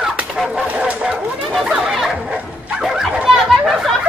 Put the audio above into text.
Who don't know something? A dog a rush off.